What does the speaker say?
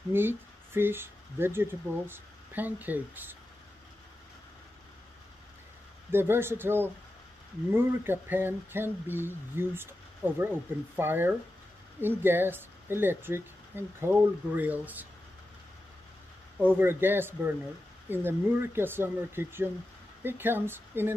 Meat, fish, vegetables, pancakes. The versatile Muurikka pan can be used over open fire, in gas, electric, and coal grills. Over a gas burner in the Muurikka summer kitchen, it comes in a